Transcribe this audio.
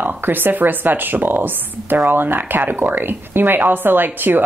Cruciferous vegetables, they're all in that category. You might also like to